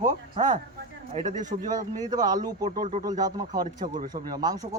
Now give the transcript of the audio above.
হ্যাঁ, এটা দিয়ে সবজি বাজার তুমি নিতে পারো, আলু পটল টোটল যা তোমার খাওয়ার ইচ্ছা করবে সব নিয়ে। মাংস।